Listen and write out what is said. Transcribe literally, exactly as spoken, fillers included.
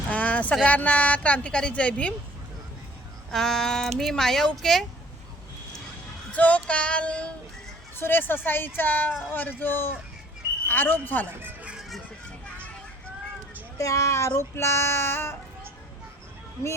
अ, सगळ्यांना क्रांतिकारी जय भीम. अ, मी माया उके. जो काल सुरेश ससाईच्यावर जो आरोप झाला, त्या आरोपला मी.